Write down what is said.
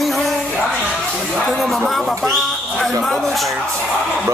Hijo, tengo mamá, papá, hermanos.